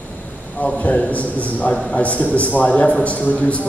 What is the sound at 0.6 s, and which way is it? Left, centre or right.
A man's voice, left.